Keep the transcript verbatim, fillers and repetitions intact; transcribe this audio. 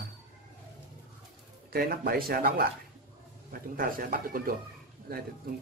Cái nắp bẫy sẽ đóng lại và chúng ta sẽ bắt được con chuột. Ở đây thì chúng